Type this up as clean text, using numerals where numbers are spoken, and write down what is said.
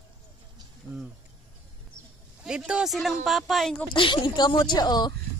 Dito silang papa, kamot siya oh.